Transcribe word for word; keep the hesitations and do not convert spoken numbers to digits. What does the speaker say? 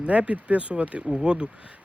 Не підписувати угоду.